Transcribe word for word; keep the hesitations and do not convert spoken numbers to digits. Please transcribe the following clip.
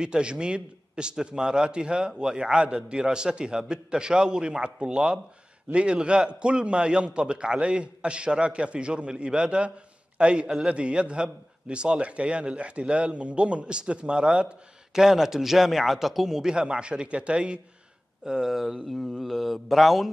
بتجميد استثماراتها وإعادة دراستها بالتشاور مع الطلاب لإلغاء كل ما ينطبق عليه الشراكة في جرم الإبادة، أي الذي يذهب لصالح كيان الاحتلال من ضمن استثمارات كانت الجامعة تقوم بها مع شركتي براون.